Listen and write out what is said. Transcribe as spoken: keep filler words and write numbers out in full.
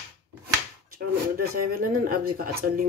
ጨንኡ ደስ ኣይበለንን። ኣብዚ ከዓ ፀሊሙ።